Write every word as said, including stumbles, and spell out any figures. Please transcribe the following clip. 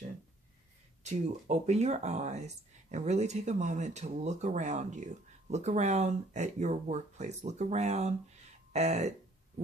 To open your eyes and really take a moment to look around you. Look around at your workplace. Look around at